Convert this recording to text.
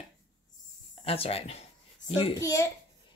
That's right. So cute.